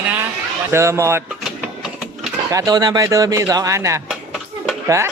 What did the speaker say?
นะเธอหมด การ์ตูนทำไมเธอมีสองอันน่ะ ฮะ